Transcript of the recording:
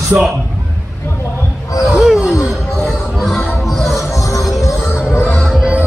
Stop.